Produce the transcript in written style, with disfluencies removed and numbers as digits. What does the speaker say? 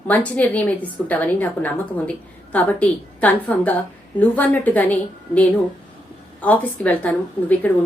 మంచి నిర్ణయమే తీసుకుంటావని నాకు నమ్మకం ఉంది. కాబట్టి కన్ఫర్మ్ గా నువ్వన్నట్టుగానే నేను ఆఫీస్కి వెళ్తాను, నువ్వు ఇక్కడ.